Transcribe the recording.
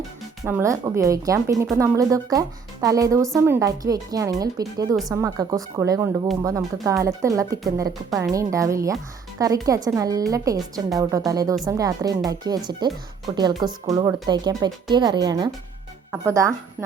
നമ്മൾ ഉപയോഗിക്കാം. പിന്നെ ഇപ്പോൾ നമ്മളിതൊക്കെ തലേദിവസം ഉണ്ടാക്കി വെക്കുകയാണെങ്കിൽ പിറ്റേ ദിവസം മക്കൾക്ക് സ്കൂളിൽ കൊണ്ടുപോകുമ്പോൾ നമുക്ക് കാലത്തുള്ള തിക്കും തിരക്ക് പണി ഉണ്ടാവില്ല. കറിക്കച്ച നല്ല ടേസ്റ്റ് ഉണ്ടാവും കേട്ടോ. തലേദിവസം രാത്രി ഉണ്ടാക്കി വെച്ചിട്ട് കുട്ടികൾക്ക് സ്കൂളിൽ കൊടുത്തയക്കാൻ പറ്റിയ കറിയാണ്. അപ്പോൾ ദാ.